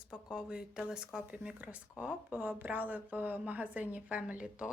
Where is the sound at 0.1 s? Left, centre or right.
Centre.